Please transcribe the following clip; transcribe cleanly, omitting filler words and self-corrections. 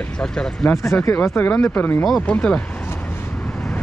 Nada, es que sabes que va a estar grande, pero ni modo, póntela.